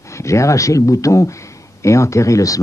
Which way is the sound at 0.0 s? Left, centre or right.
Left.